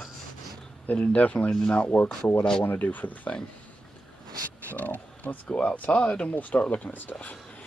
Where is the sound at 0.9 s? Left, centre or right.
Left.